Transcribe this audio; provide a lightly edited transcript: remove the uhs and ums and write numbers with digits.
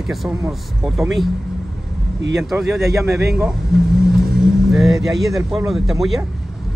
Que somos otomí. Y entonces yo de allá me vengo, de allí del pueblo de Temoaya.